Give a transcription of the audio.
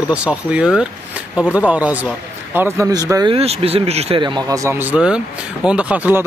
Burada saxlayır və burada da Araz var. Arazla üzbəüz bizim bijuteriya mağazamızdır. Onu da xatırladım.